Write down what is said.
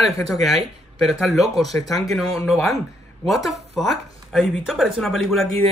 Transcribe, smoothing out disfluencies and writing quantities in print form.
El efecto que hay, pero están locos, están que no van. What the fuck? ¿Habéis visto? Parece una película aquí de...